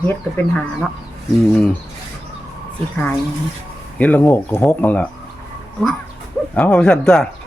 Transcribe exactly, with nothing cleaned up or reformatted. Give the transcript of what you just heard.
เฮ็ดก็เป็นหาเนาะ อืมอืม สิขายหยัง เห็นละโงกก็หกนั่นล่ะเอาเอาซั่นจ้า